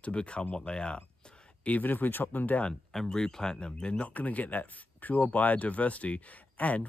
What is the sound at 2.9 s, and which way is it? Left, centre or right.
A man's voice, centre.